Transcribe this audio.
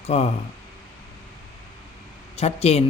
ก็ ชัดเจน